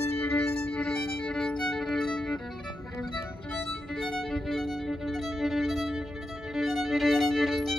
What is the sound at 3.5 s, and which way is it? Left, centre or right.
Violin, centre.